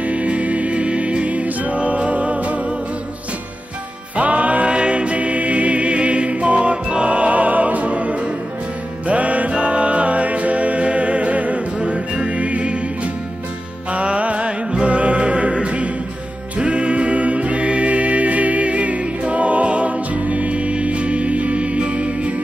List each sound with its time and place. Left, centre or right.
0.0 s music: right
4.2 s music: right
11.8 s music: right